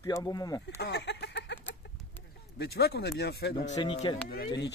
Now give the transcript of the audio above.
Depuis un bon moment. Ah. Mais tu vois qu'on a bien fait. Donc c'est nickel. C'est nickel.